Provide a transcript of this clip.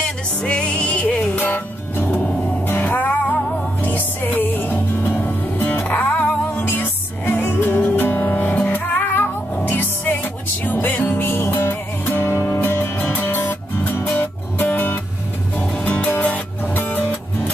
To say? How do you say? How do you say? How do you say what you've been meaning?